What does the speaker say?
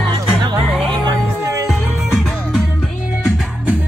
না, ভালো।